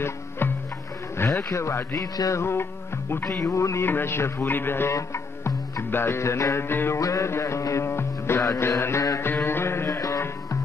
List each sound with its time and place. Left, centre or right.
1.2 s a man's voice: left
1.5 s music: left
2.0 s music: left
2.4 s music: left
3.4 s a man's voice: left
4.9 s music: left
7.0 s music: left
9.2 s music: left